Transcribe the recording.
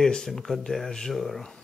Eastern Côte d'Azur.